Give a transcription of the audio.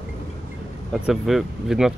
А це ви від нас.